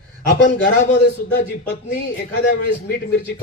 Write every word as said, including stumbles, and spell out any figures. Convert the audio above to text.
आपण घरामध्ये सुद्धा जी पत्नी एखाद्या वेळेस मीठ मिरची.